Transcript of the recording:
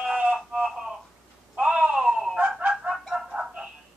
Oh.